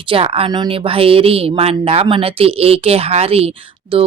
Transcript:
आणोनी बाहेरी मांडा म्हणती एके हारी.